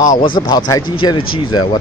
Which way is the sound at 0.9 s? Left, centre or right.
Left.